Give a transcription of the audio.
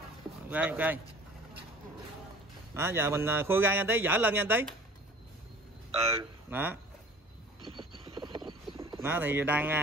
Ok ok. Đó, giờ mình khui ra nha tí, dở lên nha tí. Ừ. Đó. Đó thì đang.